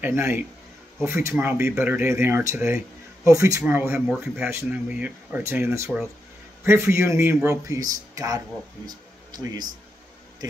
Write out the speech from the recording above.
At night. Hopefully tomorrow will be a better day than are today. Hopefully tomorrow we'll have more compassion than we are today in this world. Pray for you and me and world peace. God, world peace, please.